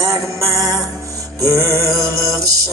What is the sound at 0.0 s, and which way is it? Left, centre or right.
Music, right.